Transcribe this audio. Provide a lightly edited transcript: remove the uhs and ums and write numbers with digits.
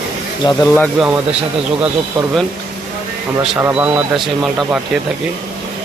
যাদের লাগবে আমাদের সাথে যোগাযোগ করবেন, আমরা সারা বাংলাদেশে মালটা পাঠিয়ে থাকি।